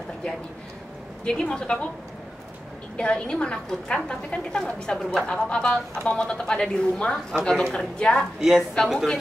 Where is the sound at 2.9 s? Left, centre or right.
Centre.